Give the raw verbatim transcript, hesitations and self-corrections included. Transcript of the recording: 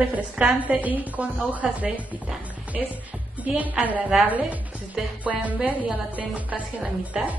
Refrescante y con hojas de pitanga. Es bien agradable, si ustedes pueden ver, ya la tengo casi a la mitad.